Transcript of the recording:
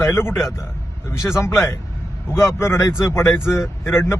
राहिलं कुठे आता? तर विषय संपलाय. उगा आपलं रडायचं पडायचं, हे रडणं.